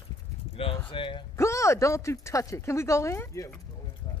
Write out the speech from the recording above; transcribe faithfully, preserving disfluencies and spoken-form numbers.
You know what I'm saying? Good. Don't you touch it. Can we go in? Yeah, we can go inside.